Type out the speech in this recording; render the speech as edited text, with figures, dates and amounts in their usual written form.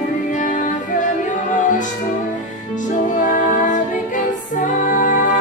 Olhava-me o rosto gelado e cansado.